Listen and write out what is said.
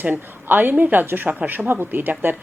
আইএমএর রাজ্য শাখার সভাপতি ডাক্তার।